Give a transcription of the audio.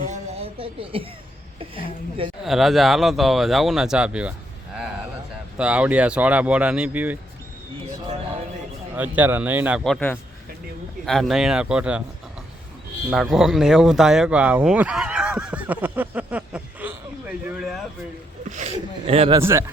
રાજા, હાલો તો હવે જાવું ના ચા પીવા. તો આવડી આ સોડા બોડા નહીં પીવી અત્યારે? નૈના કોઠે, આ નૈના કોઠે ના કોક ને એવું થાય કે આ હું એ રજા.